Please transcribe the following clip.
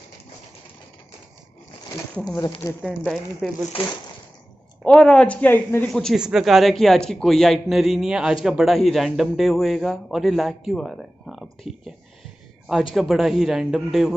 इसको हम रख देते हैं डाइनिंग टेबल पे। और आज की आइटनरी कुछ इस प्रकार है कि आज की कोई आइटनरी नहीं है, आज का बड़ा ही रैंडम डे होएगा। और ये लैग क्यों आ रहा है? हाँ अब ठीक है। आज का बड़ा ही रैंडम डे।